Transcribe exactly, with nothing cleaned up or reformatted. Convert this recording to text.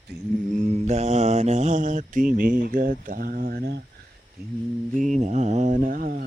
തിന്താനാ തിമികതാന തിന്തിനാനാ.